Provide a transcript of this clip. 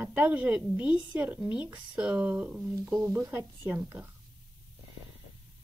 А также бисер микс в голубых оттенках.